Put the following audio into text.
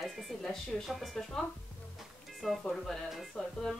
Jeg skal stille deg 20 kjappe spørsmål, så får du bare svare på dem.